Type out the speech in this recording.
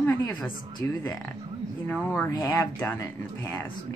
Many of us do that, you know, or have done it in the past.